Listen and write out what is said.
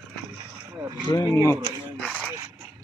Renault.